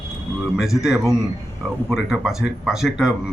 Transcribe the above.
মেঝেতে এবং উপরে একটা পাশে একটা।